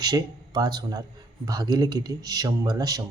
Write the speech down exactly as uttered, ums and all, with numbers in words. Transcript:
एकशे पाच होणार, भागिले किती? शंभरला शंभर.